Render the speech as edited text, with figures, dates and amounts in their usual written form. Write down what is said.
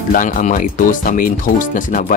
Lang ang mga ito sa main host na sina.